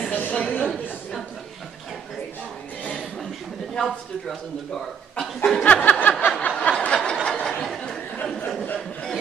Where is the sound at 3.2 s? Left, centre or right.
Centre.